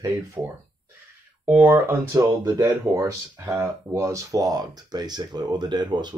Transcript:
paid for. Or until the dead horse was flogged, basically, or the dead horse